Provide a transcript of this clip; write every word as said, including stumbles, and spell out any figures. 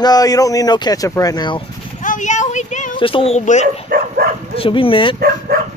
No, you don't need no ketchup right now. Oh, yeah, we do. Just a little bit. She'll be mint.